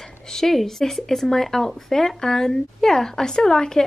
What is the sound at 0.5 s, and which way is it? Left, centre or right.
Speech, centre.